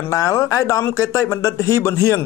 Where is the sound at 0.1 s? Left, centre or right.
Left.